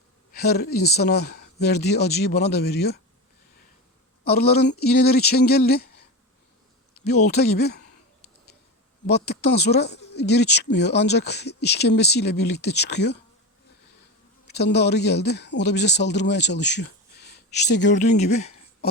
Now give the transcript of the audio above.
Her insana verdiği acıyı bana da veriyor. Arıların iğneleri çengelli. Bir olta gibi. Battıktan sonra geri çıkmıyor. Ancak işkembesiyle birlikte çıkıyor. Bir tane daha arı geldi. O da bize saldırmaya çalışıyor. İşte gördüğün gibi.